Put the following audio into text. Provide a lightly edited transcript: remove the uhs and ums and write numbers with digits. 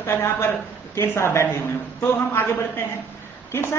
जहाँ पर केर साहब बैठे हुए हैं। तो हम आगे बढ़ते हैं। केर साहब।